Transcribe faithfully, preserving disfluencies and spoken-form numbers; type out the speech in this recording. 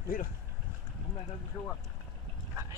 Biết rồi. Hôm nay nó kêu.